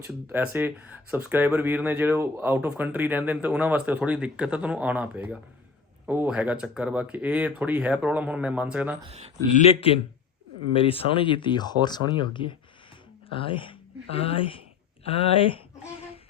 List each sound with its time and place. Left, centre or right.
0.3 s speech: centre
9.0 s speech: right
9.6 s a man's voice: left